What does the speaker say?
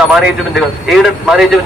മാനേജ്മെന്റുകൾ, aided management.